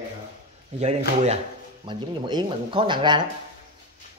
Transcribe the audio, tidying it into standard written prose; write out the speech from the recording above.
Giờ đang thui à, mình giống như một yến mình cũng khó nhận ra đó.